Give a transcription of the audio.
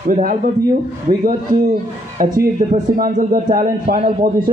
With the help of you, we got to achieve the Paschimanchal Got Talent final position.